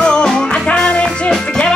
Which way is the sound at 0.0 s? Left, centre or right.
Centre.